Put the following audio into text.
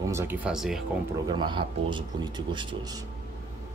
Vamos aqui fazer com o programa Raposo Bonito e Gostoso.